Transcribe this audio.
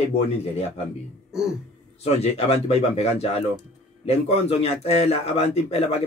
Bayibona indlela eyaphambili. So nje abantu bayibambe kanjalo le nkonzo. Ngiyacela abantu impela bake.